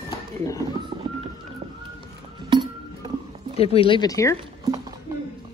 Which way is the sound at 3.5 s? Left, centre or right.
Left.